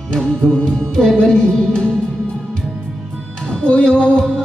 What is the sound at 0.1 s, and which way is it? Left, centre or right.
Music, centre.